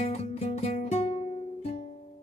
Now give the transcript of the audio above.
(no speech)